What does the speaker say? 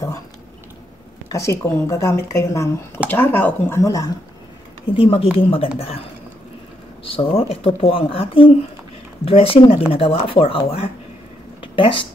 Kasi kung gagamit kayo ng kutsara o kung ano lang, hindi magiging maganda. So, ito po ang ating dressing na ginagawa for our best.